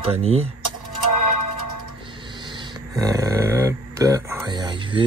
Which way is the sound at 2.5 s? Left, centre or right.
Centre.